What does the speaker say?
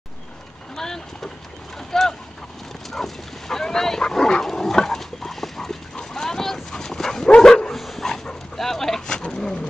Come on. Let's go. Everybody. Vamos. That way.